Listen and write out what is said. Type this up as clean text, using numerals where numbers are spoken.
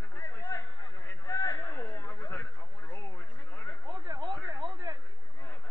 Hold it, hold it, hold it.